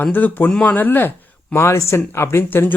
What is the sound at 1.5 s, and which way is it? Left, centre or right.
Speech, left.